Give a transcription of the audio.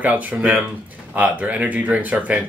Workouts from them. Their energy drinks are fantastic.